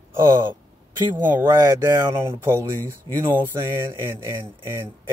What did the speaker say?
People want to ride down on the police, you know what I'm saying, and